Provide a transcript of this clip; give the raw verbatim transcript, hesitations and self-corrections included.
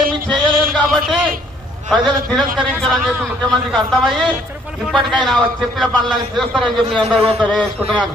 ఏమి చేయలేను కాబట్టి ప్రజలు తిరస్కరించారని చెప్పి ముఖ్యమంత్రికి అర్థమయ్యి ఇప్పటికైనా చెప్పిన పనులను చేస్తారని చెప్పి మీ అందరూ కూడా తెలియజేసుకుంటున్నాను.